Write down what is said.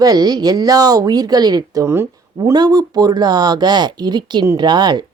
இவள் எல்லா உயிர்களிடத்தும் உணவுப் பொருளாக இருக்கின்றாள்.